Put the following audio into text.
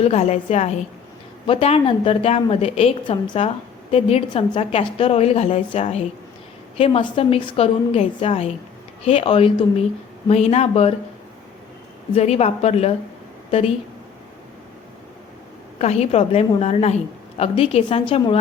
घालायचे आहे व त्यानंतर त्यामध्ये 1 चमचा ते 1.5 चमचा कॅस्टर ऑइल घालायचे आहे. हे मस्त मिक्स करून घ्यायचं आहे. हे ऑइल तुम्ही महिनाभर जरी वापरलं तरी काही प्रॉब्लेम होणार नाही. अगदी केसांच्या मुळात.